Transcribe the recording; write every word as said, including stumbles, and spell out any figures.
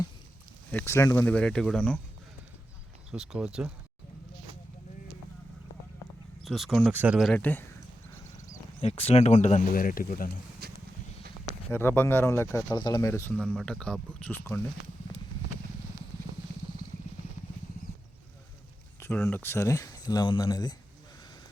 ఎక్సలెంట్గా ఉంది వెరైటీ కూడాను, చూసుకోవచ్చు. చూసుకోండి ఒకసారి, వెరైటీ ఎక్సలెంట్గా ఉంటుందండి వెరైటీ కూడాను. ఎర్ర బంగారం లెక్క తలతల మెరుస్తుంది అనమాట కాపు. చూసుకోండి, చూడండి ఒకసారి ఎలా ఉందనేది.